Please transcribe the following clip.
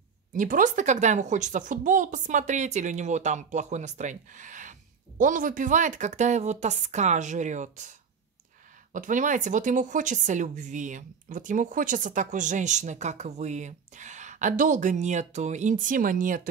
Не просто когда ему хочется футбол посмотреть или у него там плохое настроение. Он выпивает, когда его тоска жрет. Вот понимаете, вот ему хочется любви, вот ему хочется такой женщины, как вы. А долга нету, интима нету.